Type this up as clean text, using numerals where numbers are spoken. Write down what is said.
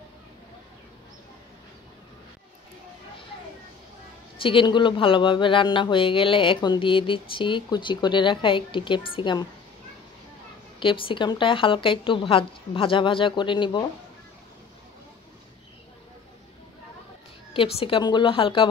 চিকেনগুলো ভালোভাবে রান্না হয়ে গেলে এখন দিয়ে দিচ্ছি কুচি করে রাখা একটি ক্যাপসিকাম। ক্যাপসিকামটা হালকা একটু ভাজা ভাজা করে নিব। ক্যাপসিকামগুলো হালকা